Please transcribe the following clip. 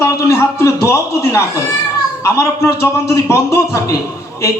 তার জন্য হাত তুলে দোয়াও যদি না করে, আমার আপনার জবান যদি বন্ধও থাকে, এই।